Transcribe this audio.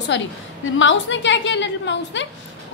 Sorry, mouse ने क्या किया, लिटिल माउस ने?